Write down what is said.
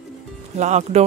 Lockdown.